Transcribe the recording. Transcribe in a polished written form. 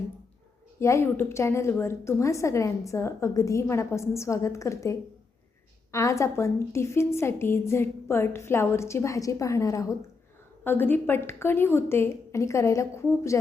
या यूट्यूब चॅनलवर तुम्हा सगळ्यांचं अगदी मनापासून स्वागत करते. आज आपण टिफिनसाठी झटपट फ्लावरची भाजी पाहणार आहोत. अगदी पटकनी होते आणि करायला खूप जास्त.